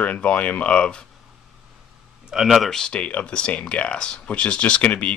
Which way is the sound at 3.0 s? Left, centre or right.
Left.